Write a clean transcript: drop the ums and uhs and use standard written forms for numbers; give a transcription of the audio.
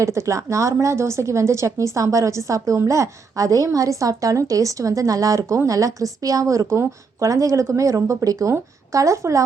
எடுத்துக்கலாம். நார்மலாக தோசைக்கு வந்து சட்னி சாம்பார் வச்சு சாப்பிடுவோம்ல, அதே மாதிரி சாப்பிட்டாலும் டேஸ்ட் வந்து நல்லாயிருக்கும். நல்லா கிறிஸ்பியாகவும் இருக்கும். குழந்தைகளுக்குமே ரொம்ப பிடிக்கும். கலர்ஃபுல்லாகவும்.